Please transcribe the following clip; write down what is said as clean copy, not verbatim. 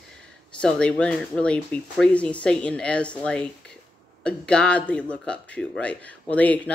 So they wouldn't really be praising Satan as like a god they look up to, right? Well, they